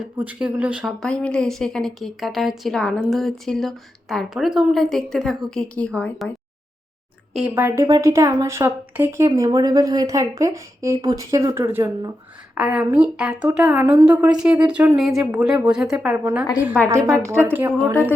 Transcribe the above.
পুচকেগুলো সবাই মিলে এসে এখানে কেক কাটা হচ্ছিলো, আনন্দ হচ্ছিলো। তারপরে তোমরা দেখতে থাকো কি কি হয়। এই বার্থডে পার্টিটা আমার সব থেকে মেমোরেবল হয়ে থাকবে এই পুচকে দুটোর জন্য। আর আমি এতটা আনন্দ করেছি এদের জন্যে যে বলে বোঝাতে পারবো না। আর এই বার্থডে পার্টিটাতে পুরোটাতে।